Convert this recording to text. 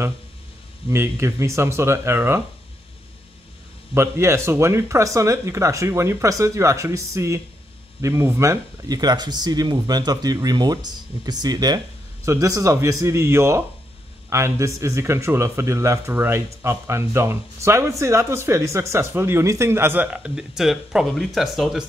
May give me some sort of error. But yeah, so when you press on it, you could actually, when you press it, you actually see the movement. You could actually see the movement of the remote. You can see it there. So this is obviously the yaw, and this is the controller for the left, right, up, and down. So I would say that was fairly successful. The only thing to probably test out is